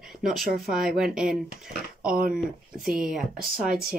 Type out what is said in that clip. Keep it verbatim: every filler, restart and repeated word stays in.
Not sure if I went in on the sides here.